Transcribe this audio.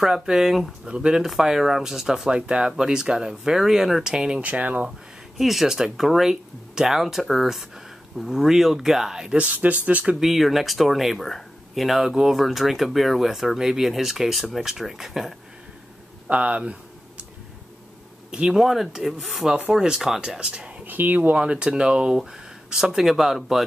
Prepping, a little bit into firearms and stuff like that, but he's got a very entertaining channel. He's just a great, down-to-earth, real guy. This could be your next door neighbor. You know, go over and drink a beer with, or maybe in his case, a mixed drink. He wanted, well, for his contest, he wanted to know something about a budget.